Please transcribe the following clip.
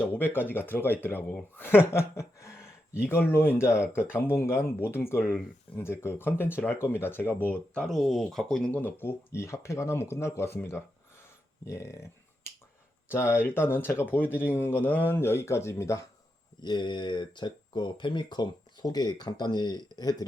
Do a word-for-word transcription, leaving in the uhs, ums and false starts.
오백 가지가 들어가 있더라고. 이걸로 이제 그 당분간 모든 걸 이제 그 컨텐츠를 할 겁니다. 제가 뭐 따로 갖고 있는 건 없고 이 핫팩 하나면 끝날 것 같습니다. 예. 자, 일단은 제가 보여드린 거는 여기까지입니다. 예, 제 거 패미컴 소개 간단히 해드리.